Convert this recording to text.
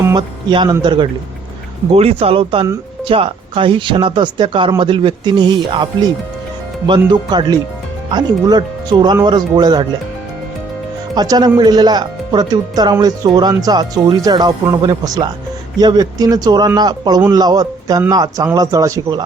गंमत यानंतर घडली. गोळी चालवतानाच्या काही क्षणातच त्या कारमधील व्यक्तीनेही आपली बंदूक काढली आणि उलट चोरांवरच गोळ्या झाडल्या. अचानक मिळालेल्या प्रत्युत्तरामुळे चोरांचा चोरीचा डाव पूर्णपणे फसला. या व्यक्तीने चोरांना पळवून लावत त्यांना चांगलाच धडा शिकवला.